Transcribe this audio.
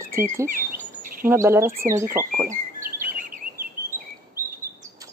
Titi una bella razione di coccole.